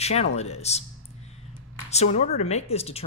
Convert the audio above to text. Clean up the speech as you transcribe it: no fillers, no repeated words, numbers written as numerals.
Channel it is. So in order to make this determination,